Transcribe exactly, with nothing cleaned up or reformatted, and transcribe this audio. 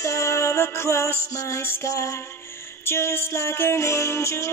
Star across my sky, just like an angel.